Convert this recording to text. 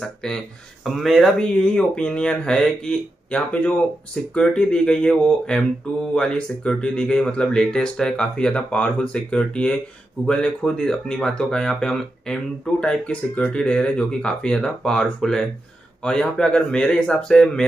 सकते हैं। अब मेरा भी यही ओपिनियन है कि यहाँ पे जो सिक्योरिटी दी गई है वो M2 वाली सिक्योरिटी दी गई है, मतलब लेटेस्ट है, काफ़ी ज़्यादा पावरफुल सिक्योरिटी है। गूगल ने खुद अपनी बातों का यहाँ पे हम M2 type की सिक्योरिटी दे रहे हैं जो कि काफ़ी ज़्यादा पावरफुल है। और यहाँ पे अगर मेरे हिसाब से